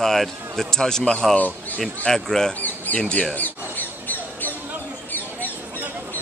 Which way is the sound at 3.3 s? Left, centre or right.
Left.